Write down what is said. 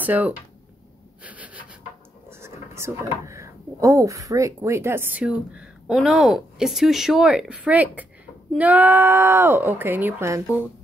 So this is gonna be so bad. Oh, frick, wait, that's too, oh no, it's too short, frick. No! Okay, new plan.